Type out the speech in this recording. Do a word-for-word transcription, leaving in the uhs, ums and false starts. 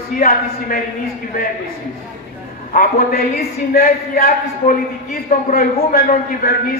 Της σημερινής κυβέρνησης. Αποτελεί συνέχεια της πολιτικής των προηγούμενων κυβερνήσεων.